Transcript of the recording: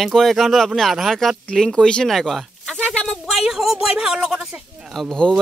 বেংকৰ একাউণ্টত আপুনি আধাৰ কাৰ্ড লিংক কৰিছে নাই কৰা? আছে, আছে, মোৰ বোৱাৰী, সৰু বোৱাৰী ভাগৰ লগত আছে। সৰু।